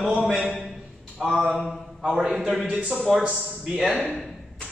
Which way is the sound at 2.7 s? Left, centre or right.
Right.